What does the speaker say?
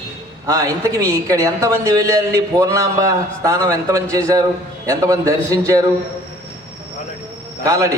ఇంతకీ మీ ఇక్కడ ఎంతమంది వెళ్ళారండి? పూర్ణాంబ స్థానం ఎంతమంది చేశారు? ఎంతమంది దర్శించారు? కాలడి.